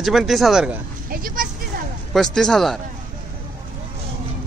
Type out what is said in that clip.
याची पण 30,000 का? याची 35,000. 35,000.